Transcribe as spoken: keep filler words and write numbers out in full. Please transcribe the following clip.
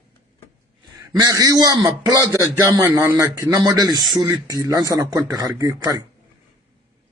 Mais riwa ma Plaza Jama nana ki na modèle soliti Lansana Conté harge fari.